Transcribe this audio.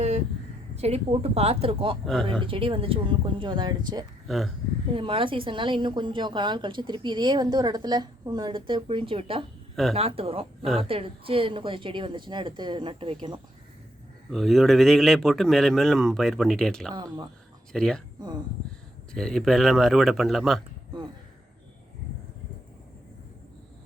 செடி போட்டு பார்த்துருக்கோம். ஒரு 2 செடி வந்துச்சு, இன்னும் கொஞ்சம் இதாகிடுச்சு. இது மழை சீசன்னால இன்னும் கொஞ்சம் நாள் கழிச்சு திருப்பி இதே வந்து ஒரு இடத்துல ஒன்று எடுத்து பிழிஞ்சு விட்டால் நாற்று வரும். நாற்று எடுத்து இன்னும் கொஞ்சம் செடி வந்துச்சுன்னா எடுத்து நட்டு வைக்கணும். இதோட விதைகளே போட்டு மேலே மேலே நம்ம பயிர் பண்ணிகிட்டே இருக்கலாம். ஆமாம். சரியா? ம். சரி, இப்போ எல்லாம் நம்ம அறுவடை பண்ணலாமா? ம்.